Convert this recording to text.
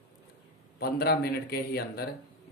15 minute के ही अंदर।